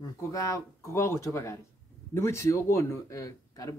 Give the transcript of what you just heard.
Ko kakochobok karit. Nibuch okonu karibu.